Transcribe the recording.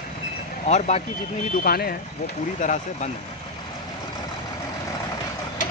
और बाकी जितनी भी दुकानें हैं वो पूरी तरह से बंद हैं।